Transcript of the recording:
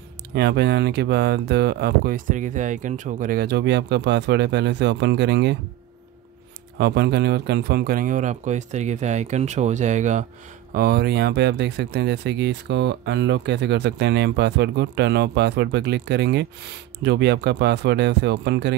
यहाँ पे जाने के बाद आपको इस तरीके से आइकन शो करेगा। जो भी आपका पासवर्ड है पहले उसे ओपन करेंगे। ओपन करने के बाद कंफर्म करेंगे और आपको इस तरीके से आइकन शो हो जाएगा। और यहाँ पे आप देख सकते हैं जैसे कि इसको अनलॉक कैसे कर सकते हैं नेम पासवर्ड को। Turn off password पर क्लिक करेंगे, जो भी आपका पासवर्ड है उसे ओपन करेंगे।